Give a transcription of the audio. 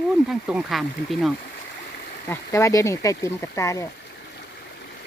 นทางตรงข้ามคุณพี่น้อง ไปแต่ว่าเดี๋ยวนี้ใกล้เต็มกับตาแล้ว